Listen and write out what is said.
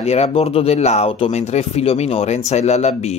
Era a bordo dell'auto, mentre il figlio minore in sella alla bici.